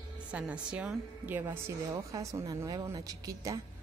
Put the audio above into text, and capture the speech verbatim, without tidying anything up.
Sanación, lleva así de hojas, una nueva, una chiquita.